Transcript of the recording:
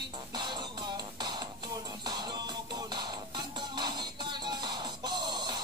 Nga duha, kolon solo ko na. An tahong ni Carla.